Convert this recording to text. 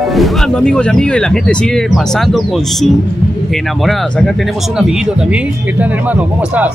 Grabando, amigos y amigas, y la gente sigue pasando con sus enamoradas. Acá tenemos un amiguito también. ¿Qué tal, hermano? ¿Cómo estás?